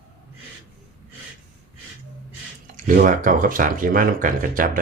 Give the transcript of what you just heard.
หรือว่า9กับ3ขี่มานำกันก็จับได้